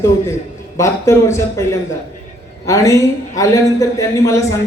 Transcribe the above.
होते 72 वर्षात पहिल्यांदा. आणि आल्यानंतर त्यांनी मला सांगितलं.